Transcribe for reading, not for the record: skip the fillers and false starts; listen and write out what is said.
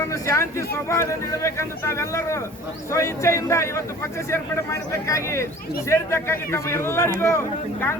ಶಾಂತಿ ಸ್ವಭಾವದಿಂದ ಇಡಬೇಕಂತ ತಾವೆಲ್ಲರೂ ಸ್ವ ಇಚ್ಛೆಯಿಂದ ಇವತ್ತು ಪಕ್ಷ ಸೇರ್ಪಡೆ ಮಾಡಿದ್ದಕ್ಕಾಗಿ, ಸೇರಿದ್ದಕ್ಕಾಗಿ ತಮ್ಮ ಎಲ್ಲರಿಗೂ.